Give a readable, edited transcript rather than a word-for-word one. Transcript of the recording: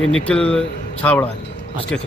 निखिल छाबड़ा उसके।